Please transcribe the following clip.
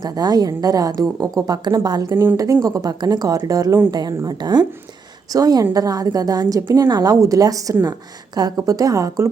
కదా, ఎండ రాదు. ఒక పక్కన బాల్కనీ ఉంటుంది, ఇంకొక పక్కన కారిడార్లు ఉంటాయి అన్నమాట. సో ఎండ రాదు కదా అని చెప్పి నేను అలా వదిలేస్తున్నా. కాకపోతే ఆకులు.